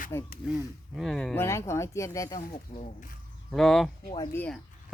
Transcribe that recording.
ไปนั่น นี่ วันนั้นของไอ้เจี๊ยบได้ตั้ง6 โล เหรอ หัวเบี้ย